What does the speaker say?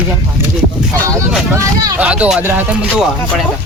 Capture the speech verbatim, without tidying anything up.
આ તો વાદરા હતા, મને તો વાહન પડ્યા હતા.